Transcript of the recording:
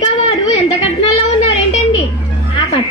వారు ఎంత కట్నాల్లో ఉన్నారేంటండి? ఆ.